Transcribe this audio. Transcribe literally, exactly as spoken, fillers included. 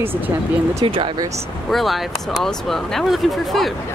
He's the champion, the two drivers. We're alive, so all is well. Now we're looking for food.